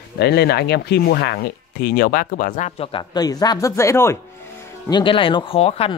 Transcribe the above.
Đấy, nên là anh em khi mua hàng ấy, thì nhiều bác cứ bảo giáp cho cả cây, giáp rất dễ thôi. Nhưng cái này nó khó khăn.